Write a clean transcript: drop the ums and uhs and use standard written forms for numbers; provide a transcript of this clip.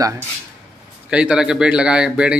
है। कई तरह के बेड लगाए, बेड।